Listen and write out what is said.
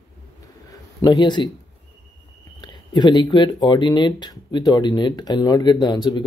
Now here see, if I equate ordinate with ordinate, I will not get the answer.